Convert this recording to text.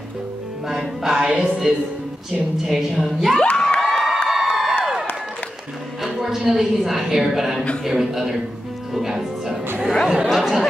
My bias is Kim Taehyung. Yeah! Unfortunately, he's not here, but I'm here with other cool guys, so don't tell.